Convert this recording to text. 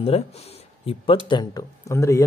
ಅಂದರೆ 28. ಅಂದರೆ.